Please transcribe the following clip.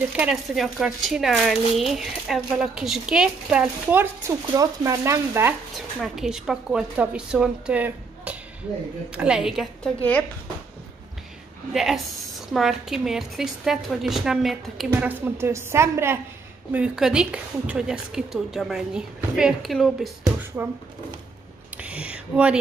A keresztanya akar csinálni ezzel a kis géppel porcukrot, már nem vett, már ki is pakolta, viszont leégett a gép. De ezt már kimért lisztet, vagyis nem mérte ki, mert azt mondta, hogy szemre működik, úgyhogy ezt ki tudja mennyi. Fél kiló biztos van. Van.